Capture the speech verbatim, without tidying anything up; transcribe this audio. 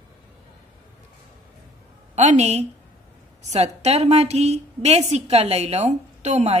અને સત્તરમાંથી બે સિક્કા લઈ લઉં તો મારી.